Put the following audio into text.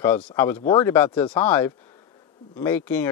Because I was worried about this hive making